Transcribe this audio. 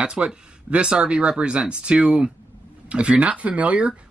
That's what this RV represents. If you're not familiar